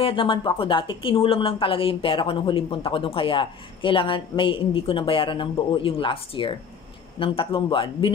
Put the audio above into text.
Naman po ako dati, kinulang lang talaga yung pera ko nung huling punta ko doon, kaya kailangan may hindi ko nabayaran ng buo yung last year ng 3 buwan.